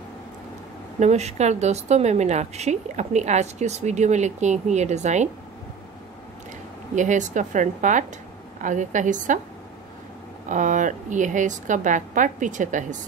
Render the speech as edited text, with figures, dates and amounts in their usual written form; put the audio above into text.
नमस्कार दोस्तों, मैं मीनाक्षी अपनी आज की इस वीडियो में लेके आई हूँ ये डिज़ाइन। यह है इसका फ्रंट पार्ट, आगे का हिस्सा, और यह है इसका बैक पार्ट, पीछे का हिस्सा।